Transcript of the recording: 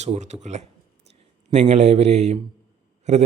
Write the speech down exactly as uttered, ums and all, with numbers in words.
സുഹൃത്തുക്കളെ, നിങ്ങളേവരെയും.